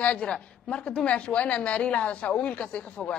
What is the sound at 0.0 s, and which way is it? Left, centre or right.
A woman's voice, left.